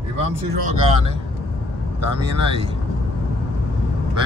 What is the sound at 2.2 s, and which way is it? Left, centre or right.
Speech, centre.